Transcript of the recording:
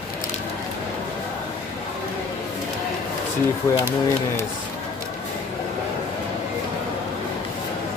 See if we are millionaires.